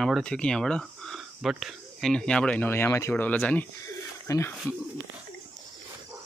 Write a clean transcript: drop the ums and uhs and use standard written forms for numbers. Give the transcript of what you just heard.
यहाँबाट थियो कि यहाँबाट, बट होइन, यहाँबाट होइन होला, यहाँ माथिबाट होला जाने, होइन।